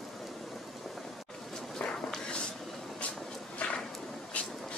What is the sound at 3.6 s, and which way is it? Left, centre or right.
Whip, left.